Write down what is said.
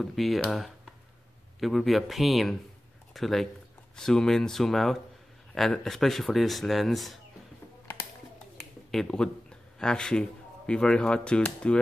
It would be a pain to like zoom in, zoom out, and especially for this lens, it would actually be very hard to do.